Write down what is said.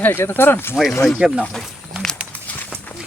છે તો ખરો ને. હોય હોય, કેમ ના હોય.